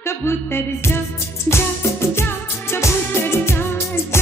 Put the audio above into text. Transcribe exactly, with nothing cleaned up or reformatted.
कबूतर जा जा जा कबूतर जा।